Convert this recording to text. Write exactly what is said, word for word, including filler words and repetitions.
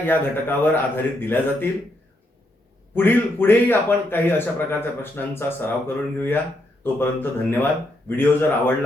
या घटकावर आधारित दिल्या जातील. पुढील पुढेही आपण काही अशा प्रकारच्या प्रश्नांचा सराव करून घेऊया. तोपर्यंत धन्यवाद. व्हिडिओ जर आवडला.